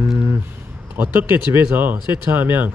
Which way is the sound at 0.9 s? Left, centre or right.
Right.